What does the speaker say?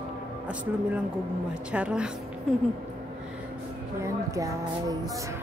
Aslom ilang gugma. Chara. Yan guys.